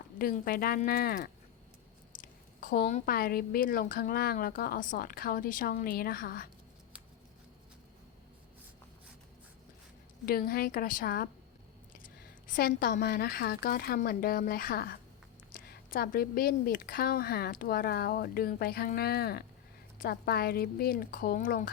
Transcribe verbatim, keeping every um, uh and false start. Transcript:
ดึงไปด้านหน้า โค้งปลายริบบิ้นลงข้างล่างแล้วก็เอาสอดเข้าที่ช่องนี้นะคะ ดึงให้กระชับ เส้นต่อมานะคะก็ทำเหมือนเดิมเลยค่ะ จับริบบิ้นบิดเข้าหาตัวเราดึงไปข้างหน้า จับปลายริบบิ้นโค้งลง